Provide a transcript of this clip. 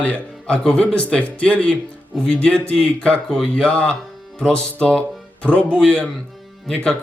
Ako wy byste chcieli uwidzieti, kako ja prosto probujem nekako.